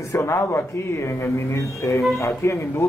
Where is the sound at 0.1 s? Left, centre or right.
Left.